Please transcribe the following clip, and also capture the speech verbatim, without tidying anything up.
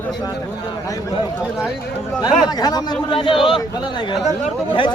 मला नाही घ्यायला.